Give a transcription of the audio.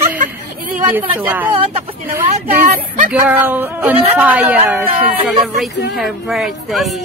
Iniwan ko lang siya doon, tapos tinawagan. This girl on fire. She's celebrating her birthday.